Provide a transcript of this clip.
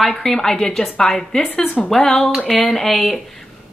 Eye cream, I did just buy this as well in a